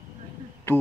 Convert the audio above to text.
Tu.